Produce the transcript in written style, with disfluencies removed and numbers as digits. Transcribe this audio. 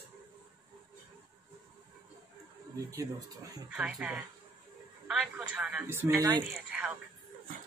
देखिए दोस्तों, इसमें।